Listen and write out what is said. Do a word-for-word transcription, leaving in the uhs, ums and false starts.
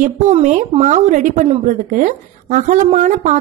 எப்போவுமே மாவு ரெடி பண்ணுறதுக்கு அகலமான பாத்திரம்.